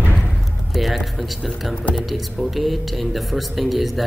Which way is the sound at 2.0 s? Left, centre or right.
Centre.